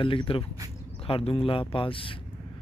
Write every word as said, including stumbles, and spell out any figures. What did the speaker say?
दिल्ली की तरफ खारदुंगला पास।